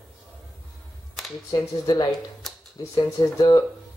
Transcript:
which senses the light. This senses the